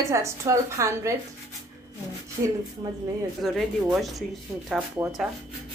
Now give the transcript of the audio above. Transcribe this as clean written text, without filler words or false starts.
At 1200 shillings. Imagine it's already washed using tap water.